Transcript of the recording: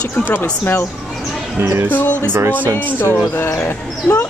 She can probably smell the pool this morning, or the... Look.